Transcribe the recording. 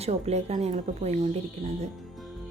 ഷോപ്പിലേക്കാണ് ഞങ്ങളിപ്പോൾ പോയിക്കൊണ്ടിരിക്കുന്നത്.